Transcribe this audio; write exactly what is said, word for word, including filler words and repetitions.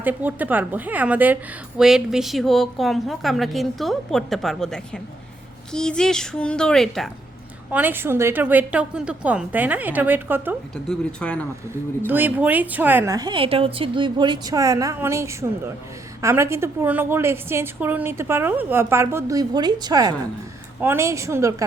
হাতে পরতে পারবো। হ্যাঁ, আমাদের ওয়েট বেশি হোক কম হোক আমরা কিন্তু পরতে পারবো। দেখেন কি যে সুন্দর, এটা অনেক সুন্দর। এটার ওয়েটটাও কিন্তু কম, তাই না? এটা ওয়েট কত? এটা দুই ভরি ছয় আনা মাত্র, দুই ভরি। দুই ভরি ছয় আনা। হ্যাঁ, এটা হচ্ছে দুই ভরি ছয় আনা, অনেক সুন্দর। আমরা কিন্তু পুরোনো গোল্ড এক্সচেঞ্জ করেও নিতে পারো পারবো। দুই ভরি ছয় আনা, অনেক সুন্দর।